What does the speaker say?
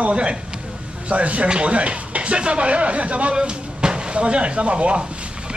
五啥？三四个无啥？这300了啦，这300 300啥？300无啊。